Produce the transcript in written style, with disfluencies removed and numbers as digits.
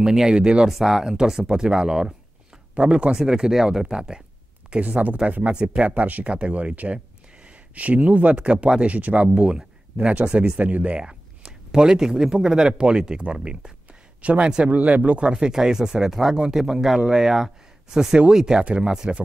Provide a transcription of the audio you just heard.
Mânia iudeilor s-a întors împotriva lor. Probabil consideră că iudeii au dreptate, că Iisus a făcut afirmații prea tari și categorice și nu văd că poate ieși ceva bun din această vizită în Iudeea. Politic, din punct de vedere politic vorbind, cel mai înțelept lucru ar fi ca ei să se retragă un timp în Galileea, să se uite afirmațiile făcute.